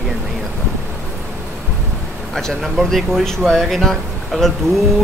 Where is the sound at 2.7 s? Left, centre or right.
Centre.